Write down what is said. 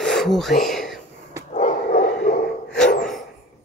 Forêt.